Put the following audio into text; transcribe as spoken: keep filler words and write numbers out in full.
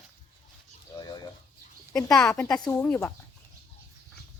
เดี๋ยวเดี๋ยวเดี๋ยว เป็นตาเป็นตาสูงอยู่บ่